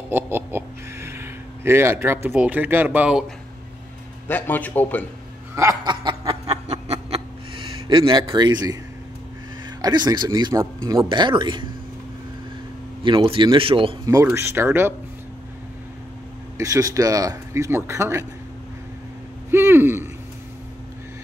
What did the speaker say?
Yeah, dropped the volt. It got about that much open. Isn't that crazy? I just think it needs more battery. You know, with the initial motor startup, it's just needs more current.